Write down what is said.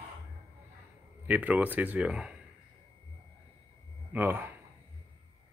E pra vocês verem, ó. Ó.